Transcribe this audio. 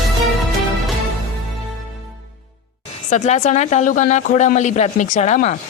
સતલાસણા તાલુકાના ખોડામલી પ્રાથમિક શાળામાં.